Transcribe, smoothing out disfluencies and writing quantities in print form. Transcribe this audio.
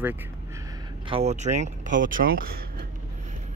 Power trunk.